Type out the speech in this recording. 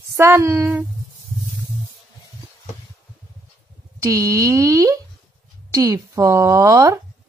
Sun. T, T for